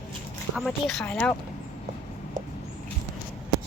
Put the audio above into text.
เอามาที่ขายแล้ว